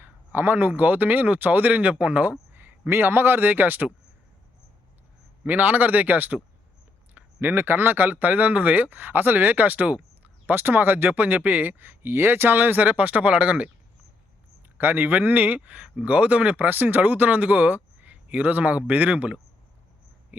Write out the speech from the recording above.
అమ్మ నువ్వు గౌతమి, నువ్వు చౌదరి అని చెప్పుకుంటున్నావు, మీ అమ్మగారిది ఏ క్యాస్టు, మీ నాన్నగారిది ఏ క్యాస్టు, నిన్ను కన్న తల్లిదండ్రులది అసలు ఏ క్యాస్టు, ఫస్ట్ మాకు అది చెప్పు అని చెప్పి ఏ ఛానల్ అయినా సరే first of all అడగండి. కానీ ఇవన్నీ గౌతమిని ప్రశ్నించి అడుగుతున్నందుకు ఈరోజు మాకు బెదిరింపులు.